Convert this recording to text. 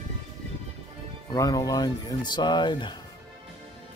Rhino line the inside.